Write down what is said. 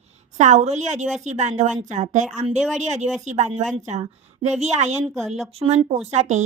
सावरोली आदिवासी बांधवांचा तर आंबेवाडी आदिवासी बांधवांचा रवी आयनकर, लक्ष्मण पोसाटे.